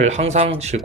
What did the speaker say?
항상 싣고.